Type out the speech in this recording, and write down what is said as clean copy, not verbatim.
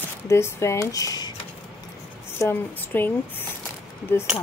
This bench, some strings, this.